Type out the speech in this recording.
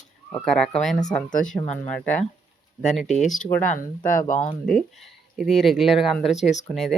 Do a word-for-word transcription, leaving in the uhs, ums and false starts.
ఒక రకమైన సంతోషం అన్నమాట. దాని టేస్ట్ కూడా అంత బాగుంది. ఇది రెగ్యులర్గా అందరూ చేసుకునేదే.